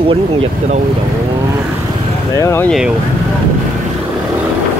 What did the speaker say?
Quýnh con vịt cho tôi đủ để nói nhiều.